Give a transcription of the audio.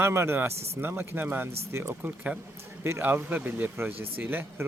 Marmara Üniversitesi'nde makine mühendisliği okurken bir Avrupa Birliği projesiyle.